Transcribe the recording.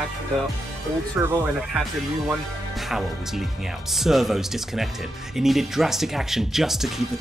The old servo and attach a new one. Power was leaking out, servos disconnected. It needed drastic action just to keep the